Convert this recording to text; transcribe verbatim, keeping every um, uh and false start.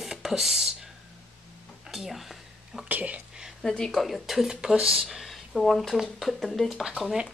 Toothpaste. Yeah. Okay. Now that you got your toothpaste, you want to put the lid back on it.